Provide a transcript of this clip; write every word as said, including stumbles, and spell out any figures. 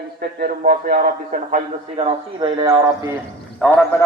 İsteklerim varsa ya Rabbi sen hayırlısıyla nasip eyle ya Rabbi. Ya Rabbi.